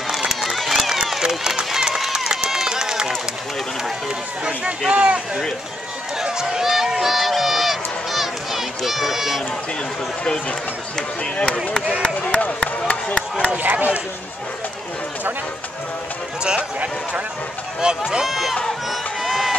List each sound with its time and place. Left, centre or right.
0.4 s run: centre
4.5 s speech: centre
6.1 s run: centre
12.0 s speech: left
13.6 s speech: right
16.4 s speech: right
18.2 s speech: centre
18.9 s crowd: centre